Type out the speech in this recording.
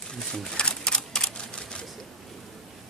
谢谢。